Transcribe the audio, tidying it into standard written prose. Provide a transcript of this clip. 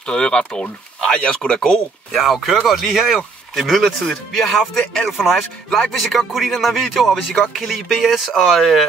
Stadig ret dårligt. Ej, jeg er sgu da god. Jeg har jo kørekort lige her jo. Det er midlertidigt. Vi har haft det alt for nice. Like, hvis I godt kunne lide den her video, og hvis I godt kan lide BS og.